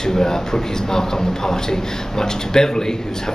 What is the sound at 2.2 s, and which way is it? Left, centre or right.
Speech, left.